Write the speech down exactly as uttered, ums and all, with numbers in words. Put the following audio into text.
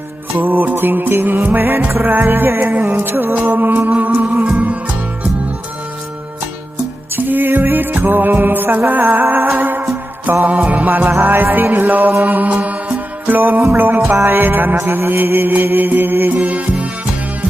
พูดจริงๆแม้ใครแย่งชม ชีวิตคงสลาย ต้องมาลายสิ้นลม ล้มลงไปทันที